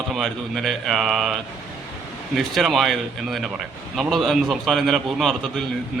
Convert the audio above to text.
മാത്രമായിരുന്നു ഇന്നലെ നിശ്ചലമായത് എന്ന് തന്നെ പറയാം. നമ്മുടെ സംസ്ഥാനം ഇന്നലെ പൂർണ്ണ അർത്ഥത്തിൽ.